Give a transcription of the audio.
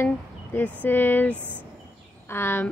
This is